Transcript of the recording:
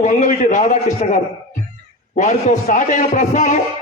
వంగవీటి రాధాకృష్ణ గారు. వారితో స్టార్ట్ అయిన ప్రస్థానం.